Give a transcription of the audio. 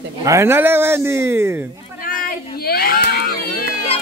Ándale, Wendy.